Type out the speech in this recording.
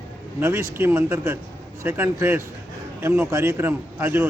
નવી સ્કીમ અંતર્ગત second phase એમનો કાર્યક્રમ આજરોજ.